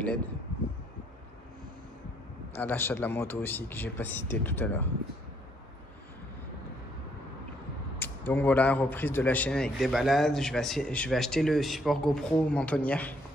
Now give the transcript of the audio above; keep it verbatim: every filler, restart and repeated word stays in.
L E D. À l'achat de la moto aussi que j'ai pas cité tout à l'heure. Donc voilà, reprise de la chaîne avec des balades. Je vais, je vais acheter le support GoPro mentonnière.